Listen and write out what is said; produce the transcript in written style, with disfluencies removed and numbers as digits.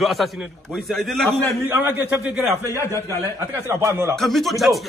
Assassiné. Bon, il de la. A filɛ, an ka kɛ chef de guerre, a filɛ, i y'a jatigɛ a la, a tɛ ka se ka bɔ a nɔ la. Ka mito jatigɛ.